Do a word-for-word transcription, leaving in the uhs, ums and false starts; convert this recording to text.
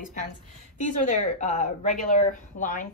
These pens. These are their uh, regular line.